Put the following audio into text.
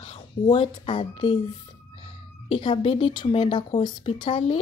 What are these? Ikabidi tumeenda kwa hospitali.